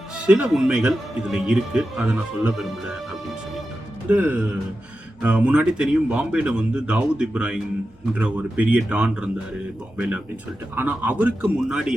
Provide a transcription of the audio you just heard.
சில உண்மைகள் இதுல இருக்கு, அதை நான் சொல்ல விரும்பல அப்படின்னு சொல்லியிருக்காங்க. வந்து முன்னாடி தெரியும், பாம்பேல வந்து தாவூத் இப்ராஹிம்ன்ற ஒரு பெரிய டான் இருந்தாரு பாம்பேல அப்படின்னு சொல்லிட்டு. ஆனா அவருக்கு முன்னாடி